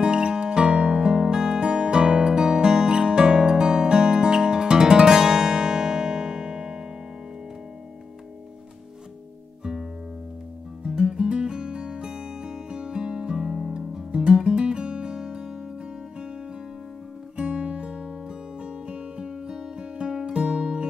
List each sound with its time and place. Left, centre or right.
0.0 s music: right
10.8 s music: centre
14.2 s music: right
17.4 s music: right